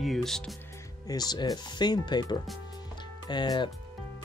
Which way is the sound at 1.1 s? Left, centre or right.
Centre.